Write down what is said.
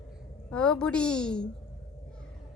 ও বুড়ি।